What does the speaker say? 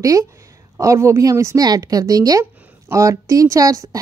और वो भी हम इसमें ऐड कर देंगे। और 3-4